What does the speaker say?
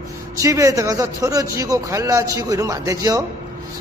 집에 들어가서 틀어지고 갈라지고 이러면 안 되죠.